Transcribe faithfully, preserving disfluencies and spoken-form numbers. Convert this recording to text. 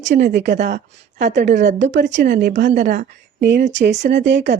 కదా. అతడు రద్దుపరిచిన నిబంధన నేను చేసినదే కదా.